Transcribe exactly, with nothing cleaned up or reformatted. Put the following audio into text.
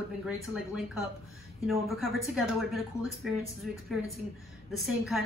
Have been great to like link up, you know, and recover together. Would have been a cool experience as we're experiencing the same kind.